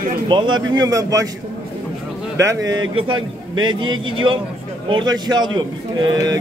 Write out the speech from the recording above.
Vallahi bilmiyorum ben Gökhan Belediye'ye gidiyorum. Orada şey alıyorum.